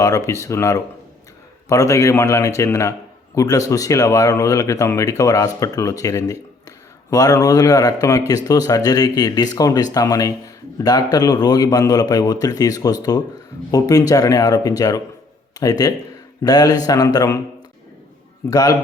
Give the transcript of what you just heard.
ఆరోపిస్తున్నారు. పర్వతగిరి మండలానికి చెందిన గుడ్ల సుశీల వారం రోజుల క్రితం మెడికవర్ హాస్పిటల్లో చేరింది. వారం రోజులుగా రక్తం ఎక్కిస్తూ సర్జరీకి డిస్కౌంట్ ఇస్తామని డాక్టర్లు రోగి బంధువులపై ఒత్తిడి తీసుకొస్తూ ఒప్పించారని ఆరోపించారు. అయితే డయాలసిస్ అనంతరం గాల్.